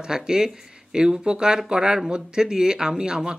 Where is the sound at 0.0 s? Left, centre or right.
Centre.